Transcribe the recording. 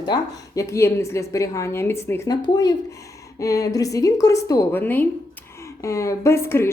Да, як ємність для зберігання міцних напоїв. Друзі, він користований, без кришки.